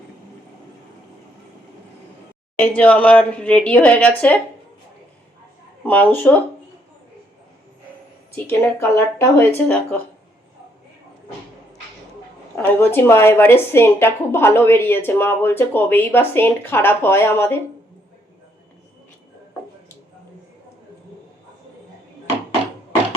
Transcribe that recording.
এই যে আমার রেডি হয়ে গেছে মাংস, চিকেনের কালারটা হয়েছে দেখো। আমি বলছি মা এবারে সেন্টটা খুব ভালো বেরিয়েছে, মা বলছে কবেই বা সেন্ট খারাপ হয় আমাদের।